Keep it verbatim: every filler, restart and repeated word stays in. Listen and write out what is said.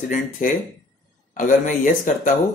President थे। अगर मैं यस करता हूँ।